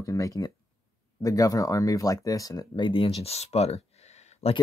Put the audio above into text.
Making it the governor arm move like this, and it made the engine sputter. Like.